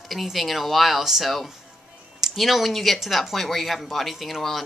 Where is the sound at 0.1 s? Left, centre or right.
Centre.